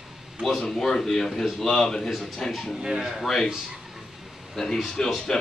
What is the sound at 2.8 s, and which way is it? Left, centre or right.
Speech, right.